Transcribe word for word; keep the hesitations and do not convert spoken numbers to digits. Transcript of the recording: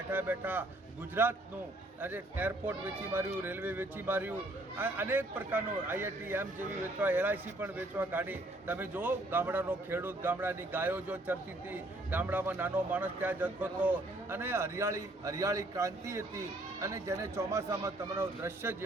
બેઠા બેઠા ગુજરાતનું આજે એરપોર્ટ વેચી માર્યું, રેલવે વેચી માર્યું, આ અનેક પ્રકારનું આઈઆઈટી એમ જેવી વેચવા, એલઆઈસી પણ વેચવા કાઢી. તમે જુઓ, ગામડાનો ખેડૂત, ગામડાની ગાયો જો ચરતી હતી, ગામડામાં નાનો માણસ ત્યાં જતો હતો અને હરિયાળી હરિયાળી ક્રાંતિ હતી અને જેને ચોમાસામાં તમારો દ્રશ્ય.